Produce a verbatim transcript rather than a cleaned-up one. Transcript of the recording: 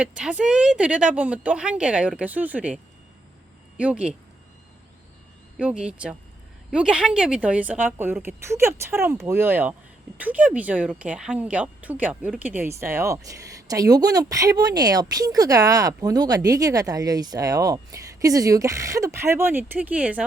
자세히 들여다보면 또 한 개가 이렇게 수술이 여기 여기 있죠. 여기 한 겹이 더 있어 갖고 이렇게 두 겹처럼 보여요. 두 겹이죠. 이렇게 한 겹, 두 겹 이렇게 되어 있어요. 자, 요거는 팔 번이에요. 핑크가 번호가 네 개가 달려 있어요. 그래서 여기 하도 팔 번이 특이해서.